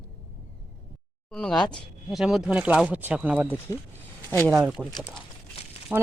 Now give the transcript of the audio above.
পুরনো গাছ, এটার মধ্যে অনেক লাউ হচ্ছে এখন আবার দেখি। এই যে লাউয়ের কড়ি কত।